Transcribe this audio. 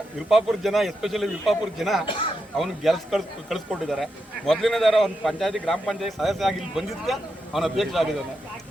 ವಿರುಪಾಪುರ ಜನ, ಎಸ್ಪೆಷಲಿ ವಿರುಪಾಪುರ ಜನ ಅವನು ಕಳಿಸ್ಕೊಟ್ಟಿದ್ದಾರೆ. ಮೊದಲನೇದಾರ ಅವ್ನ ಪಂಚಾಯತಿ, ಗ್ರಾಮ ಪಂಚಾಯತಿ ಸದಸ್ಯ ಆಗಿ ಇಲ್ಲಿ ಬಂದಿದ್ದಕ್ಕೆ ಅವನ ಅಧ್ಯಕ್ಷ ಆಗಿದ್ದಾನೆ.